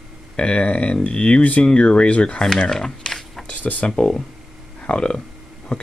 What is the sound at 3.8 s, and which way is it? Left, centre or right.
Speech, centre.